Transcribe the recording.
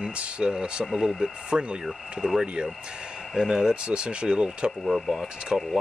Something a little bit friendlier to the radio, and that's essentially a little Tupperware box. It's called a